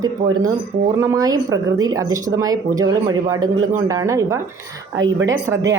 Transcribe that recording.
പോരുന്നതും പൂർണ്ണമായും പ്രകൃതിയിൽ അധിഷ്ഠിതമായ പൂജകളും വഴിപാടുകളും കൊണ്ടാണ് ഇവ ഇവിടെ ശ്രദ്ധ.